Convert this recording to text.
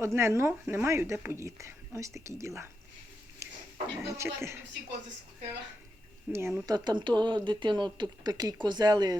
Одне но не маю де подіти. Ось такі діла. Бачите? Всі кози скотила. Ні, ну та там то дитино, то такі козели.